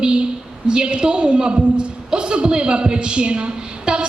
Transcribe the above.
Є в тому, мабуть, особлива причина. Та